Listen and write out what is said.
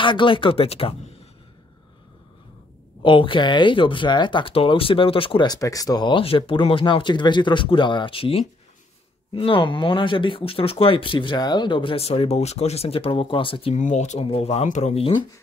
Lekl teďka. OK, dobře, tak tohle už si beru trošku respekt z toho, že půjdu možná od těch dveří trošku dál radši. No, mona, že bych už trošku aj přivřel. Dobře, sorry, Bouřko, že jsem tě provokoval, se tím moc omlouvám, promiň.